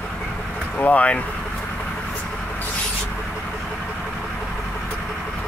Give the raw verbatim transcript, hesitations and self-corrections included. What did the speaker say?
Line.